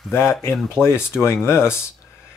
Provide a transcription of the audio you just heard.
that in place doing this.